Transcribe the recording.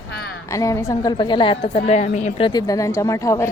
आणि आम्ही संकल्प केला आहे, आता चाललोय आम्ही प्रदीपदादांच्या मठावर.